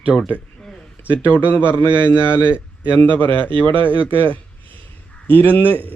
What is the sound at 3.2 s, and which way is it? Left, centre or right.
Speech, left.